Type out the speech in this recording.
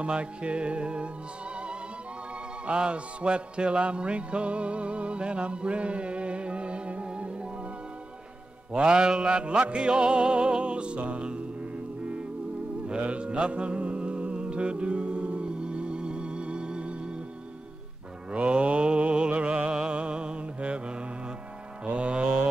My kiss. I sweat till I'm wrinkled and I'm gray, while that lucky old sun has nothing to do but roll around heaven all.